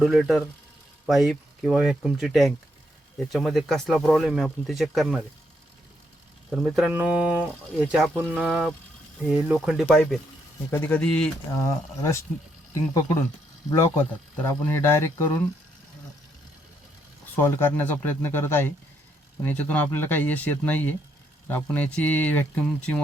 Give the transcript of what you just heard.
Modulator pipe किंवा व्हॅक्यूमची tank याच्यामध्ये कसला प्रॉब्लेम आहे, आपण ते चेक करणार आहे. तर मित्रांनो, याचे आपण हे लोखंडी पाईप आहेत, हे कधी कधी रस्टिंग पकडून ब्लॉक होतात. तर आपण हे डायरेक्ट करून सॉल्व करण्याचा प्रयत्न करत आहे, पण याच्यातून आपल्याला काही यश येत नाही आहे. तर आपण याची व्हॅक्यूमची.